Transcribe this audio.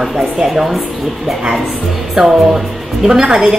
Guys. Kaya don't skip the ads. So, di ba may nakalagay dyan?